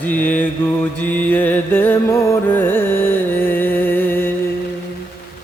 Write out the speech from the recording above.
গুজিয়ে গুজিয়ে দে মোরে।